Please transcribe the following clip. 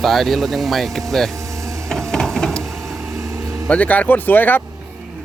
สายดีรถยังใหม่กริบเลย บรรยากาศโคตรสวยครับ